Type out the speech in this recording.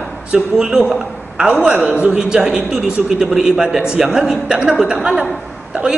10 awal Zulhijjah itu disuruh kita beribadat siang hari? Tak kenapa tak malam? Tak bagi.